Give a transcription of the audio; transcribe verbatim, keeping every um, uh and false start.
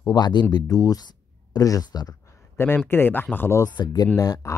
وبعدين بتدوس register. تمام كده، يبقى إحنا خلاص سجلنا.